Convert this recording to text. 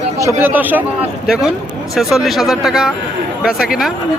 সুপ্রিয় দর্শক দেখুন, 46,000 টাকা বেচা কিনা।